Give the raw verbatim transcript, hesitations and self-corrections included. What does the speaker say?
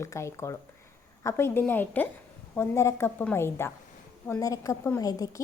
ആയിക്കോളും. അപ്പോൾ ഇതിനായിട്ട് ഒന്നര കപ്പ് മൈദ, ഒന്നര കപ്പ് മൈദയ്ക്ക്.